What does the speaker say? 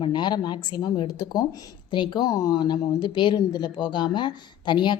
மணி நேரம் மேக்ஸிமம் எடுத்துக்கும். இத்தனைக்கும் நம்ம வந்து பேருந்தில் போகாமல் தனியாக.